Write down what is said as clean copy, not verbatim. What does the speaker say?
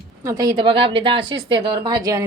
आता इथं बघा, आपली डाळ शिजते तर भाजी आणि.